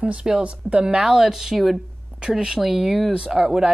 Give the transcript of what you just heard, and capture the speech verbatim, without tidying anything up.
Glockenspiels, the mallets you would traditionally use are, would